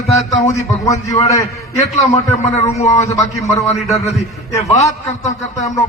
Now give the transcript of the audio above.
થાય ત્યાં સુધી ભગવાન જીવાડે, એટલા માટે મને રૂંગું આવે છે, બાકી મરવાની ડર નથી. એ વાત કરતા કરતા એમનો.